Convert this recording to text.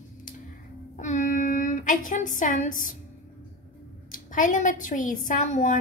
I can sense pile number 3, someone